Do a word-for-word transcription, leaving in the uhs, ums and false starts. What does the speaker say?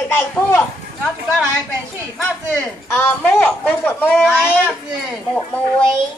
ដៃពោះ 然后举过来，北气帽子。 អមួកគូមួកមួយ 帽子 មួកមួយ។